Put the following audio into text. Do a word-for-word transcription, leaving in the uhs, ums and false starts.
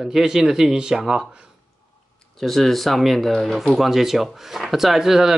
很贴心的替你想哦，就是上面的有附光洁球。那再来就是它的。